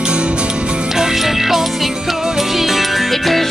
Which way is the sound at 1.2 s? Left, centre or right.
Centre.